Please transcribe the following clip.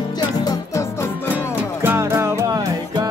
Тесто тестостерона. Каравай.